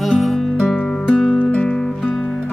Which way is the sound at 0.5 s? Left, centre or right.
Centre.